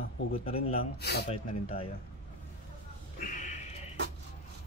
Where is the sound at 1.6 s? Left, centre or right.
Centre.